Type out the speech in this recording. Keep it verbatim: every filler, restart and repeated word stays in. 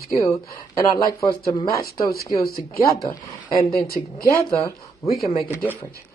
Skills, and I'd like for us to match those skills together, and then together we can make a difference.